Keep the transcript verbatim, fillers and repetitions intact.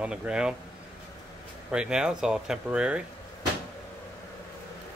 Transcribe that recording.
On the ground. Right now, it's all temporary.